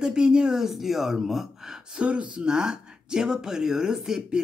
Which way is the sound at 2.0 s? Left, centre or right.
Right.